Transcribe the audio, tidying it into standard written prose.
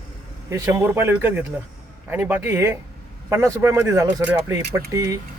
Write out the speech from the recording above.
हे 100 रुपयाला विकत घेतलं आणि बाकी हे 50 रुपयामध्ये झालं सर. आपली ही पट्टी.